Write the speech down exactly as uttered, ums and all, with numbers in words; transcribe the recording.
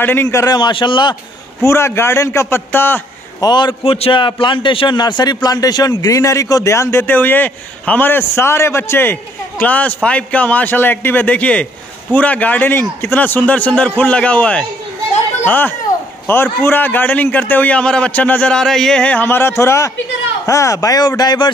Gardening कर रहे हैं माशाल्लाह। पूरा गार्डन का पत्ता और कुछ plantation, nursery plantation, greenery को ध्यान देते हुए हमारे सारे बच्चे क्लास फाइव का माशाल्लाह एक्टिव है। देखिए पूरा गार्डनिंग, कितना सुंदर सुंदर फूल लगा हुआ है। हाँ, और पूरा गार्डनिंग करते हुए हमारा बच्चा नजर आ रहा है। ये है हमारा थोड़ा हाँ बायोडाइवर्स।